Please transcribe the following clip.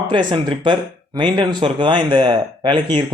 Operation, repair, maintenance work தான் இந்த வேலைக்கு இருக்கும்.